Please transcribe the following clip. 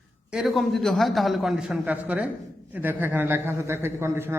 এরকম যদি হয়, তাহলে কন্ডিশন কাজ করে। দেখো, এখানে লেখা আছে, দেখো, এই কন্ডিশন।